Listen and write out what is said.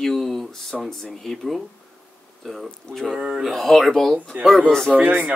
Few songs in Hebrew, which were horrible, horrible songs. Feeling.